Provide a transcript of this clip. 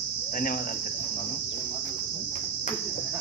ధన్యవాదాలు తెలుపుతున్నాను.